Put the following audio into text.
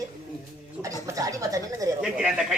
அடி மச்சான், அடி மச்சான், நின்னுங்கிறியா? எங்க அந்த கை?